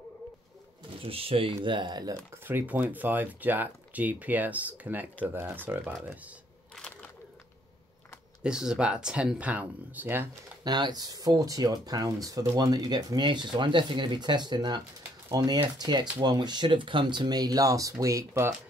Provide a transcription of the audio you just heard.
I'll just show you there. Look, 3.5 jack GPS connector there. Sorry about this. This was about £10, yeah? Now it's 40 odd pounds for the one that you get from Yaesu. So I'm definitely going to be testing that on the FTX1, which should have come to me last week, but